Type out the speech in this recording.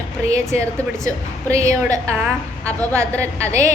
പ്രിയെ ചേർത്ത് പിടിച്ചു. പ്രിയയോട് അപ്പോൾ ഭദ്രൻ, അതേ.